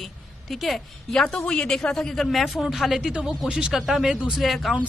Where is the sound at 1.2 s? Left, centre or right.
Centre.